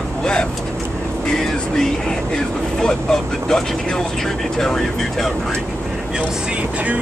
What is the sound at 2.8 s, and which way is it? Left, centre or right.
Speech, centre.